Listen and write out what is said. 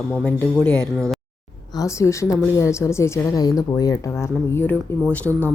മൊമെൻറ്റും കൂടിയായിരുന്നു അത്. ആ സിറ്റുവേഷൻ നമ്മൾ വിചാരിച്ച പോലെ ചേച്ചിയുടെ കയ്യിൽ നിന്ന് പോയി കേട്ടോ. കാരണം ഈ ഒരു ഇമോഷനൊന്നും.